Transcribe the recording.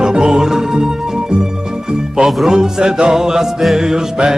Do gór. Powrócę do was, gdy już będę.